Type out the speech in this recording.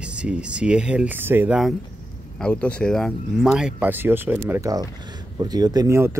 Si es el sedán, auto sedán más espacioso del mercado. Porque yo tenía otro.